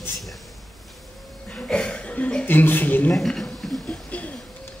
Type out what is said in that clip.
Infine,